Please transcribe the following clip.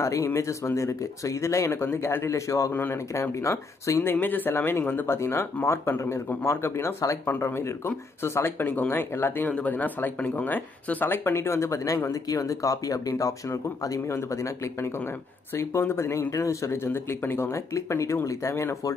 நிறைய இமேஜஸ் வந்து இருக்குது. ஸோ இதில் எனக்கு வந்து கேலரியில் ஷோ ஆகணும்னு நினைக்கிறேன் அப்படின்னா ஸோ இந்த இமேஜஸ் எல்லாமே நீங்கள் வந்து பார்த்தீங்கன்னா மார்க் பண்ணுற மாதிரி இருக்கும். மார்க் அப்படின்னா செலக்ட் பண்ணுற மாதிரி இருக்கும். ஸோ செலக்ட் பண்ணிக்கோங்க, எல்லாத்தையும் வந்து பார்த்தீங்கன்னா செலக்ட் பண்ணிக்கோங்க. ஸோ செலக்ட் பண்ணிட்டு வந்து பார்த்தீங்கன்னா இங்கே வந்து கீழே வந்து காப்பி அப்படின்ட்டு ஆப்ஷன் இருக்கும், அதையுமே வந்து பார்த்தீங்கன்னா கிளிக் பண்ணிக்கோங்க. ஸோ இப்போ வந்து பார்த்தீங்கன்னா இன்டர்னல் ஸ்டோரேஜ் வந்து கிளிக் பண்ணிக்கோங்க. கிளிக் பண்ணிட்டு உங்களுக்கு தேவையான ஃபோல்டர்